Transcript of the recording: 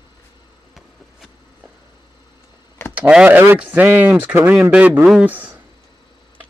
Eric Thames, Korean Babe Ruth.